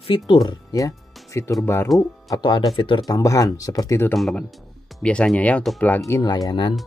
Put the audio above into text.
fitur ya, fitur baru atau ada fitur tambahan seperti itu teman-teman. Biasanya ya untuk plugin layanan.